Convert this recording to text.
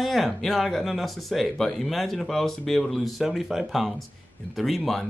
I am. You know, I got nothing else to say. But imagine if I was to be able to lose 75 pounds in 3 months.